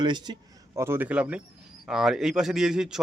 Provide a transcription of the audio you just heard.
এসেছি, অত দেখে লাভ নেই। আর এই পাশে দিয়েছি।